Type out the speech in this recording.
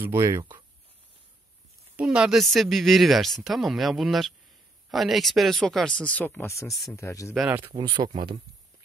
Boya yok. Bunlar da size bir veri versin, tamam mı? Yani bunlar hani ekspere sokarsınız sokmazsınız, sizin tercihiniz. Ben artık bunu sokmadım.